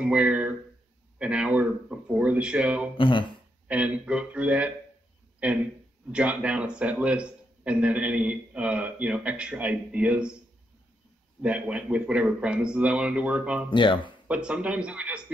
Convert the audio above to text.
Somewhere an hour before the show and go through that and jot down a set list and then any extra ideas that went with whatever premises I wanted to work on. Yeah. But sometimes it would just